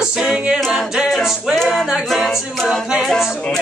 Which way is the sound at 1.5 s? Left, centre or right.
Centre.